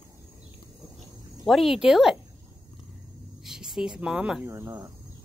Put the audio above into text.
What are you doing? She sees Mama. You or not.